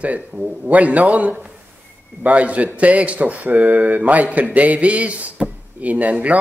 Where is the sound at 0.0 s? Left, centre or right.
Right.